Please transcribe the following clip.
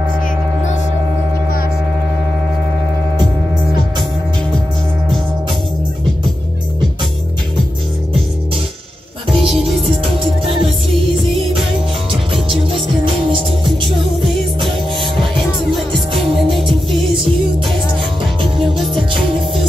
My vision is distorted by my sleazy mind. Too picturesque an image to control this time. My intimate discriminating fears you test. My ignorance that truly feels.